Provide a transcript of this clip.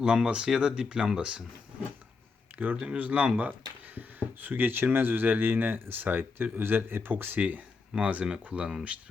Lambası ya da dip lambası. Gördüğümüz lamba su geçirmez özelliğine sahiptir. Özel epoksi malzeme kullanılmıştır.